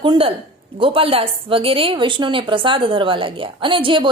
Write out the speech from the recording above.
કુંડલ, ગોપાલદાસ વગેરે વૈષ્ણવને પ્રસાદ ધરવા લાગ્યા અને જે.